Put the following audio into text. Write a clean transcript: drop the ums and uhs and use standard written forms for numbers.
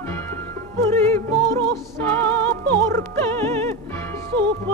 Primorosa, porque sufre.